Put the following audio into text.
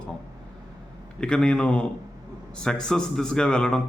ఇక నేను సక్సెస్ దిశగా వెళ్ళడం.